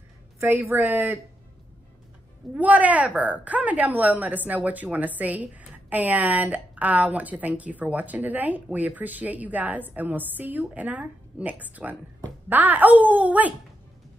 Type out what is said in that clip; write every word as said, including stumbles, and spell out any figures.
Favorite whatever. Comment down below and let us know what you want to see. And I want to thank you for watching today. We appreciate you guys, and we'll see you in our next one. Bye. Oh, wait.